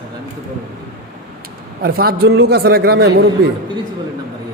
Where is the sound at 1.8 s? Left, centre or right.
Right.